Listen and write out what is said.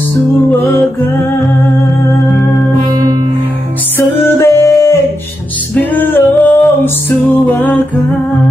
To our God. Salvation belongs to our God.